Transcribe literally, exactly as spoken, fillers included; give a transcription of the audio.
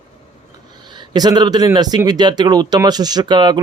ಈ ಸಂದರ್ಭದಲ್ಲಿ ನರ್ಸಿಂಗ್ ವಿದ್ಯಾರ್ಥಿಗಳು ಉತ್ತಮ ಶುಶ್ರೂಷಕರಾಗಲು.